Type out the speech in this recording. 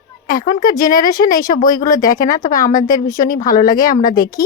এখনকার জেনারেশন এইসব বইগুলো দেখে না, তবে আমাদের ভীষণই ভালো লাগে, আমরা দেখি।